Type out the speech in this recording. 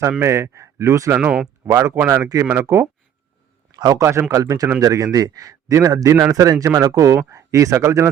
సమ్మె లీవ్స్లను వాడుకోవడానికి మనకు అవకాశం కల్పించడం జరిగింది. దీన్ని అనుసరించి మనకు ఈ సకల జన.